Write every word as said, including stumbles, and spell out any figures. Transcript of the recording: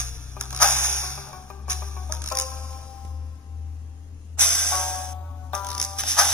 (no speech)